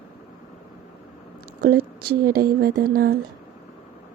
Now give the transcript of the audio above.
கிளர்ச்சியடைவதனால்.